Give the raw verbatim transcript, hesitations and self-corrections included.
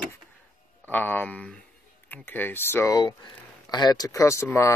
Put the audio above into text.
Um, okay, so I had to customize.